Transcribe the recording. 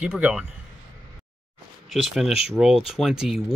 Keep her going. Just finished roll 21.